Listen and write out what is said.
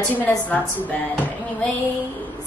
2 minutes, not too bad. But anyways.